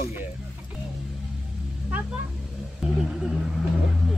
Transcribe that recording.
Papa.